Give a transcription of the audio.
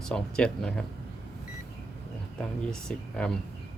27 นะครับ ตั้ง 20 แอมป์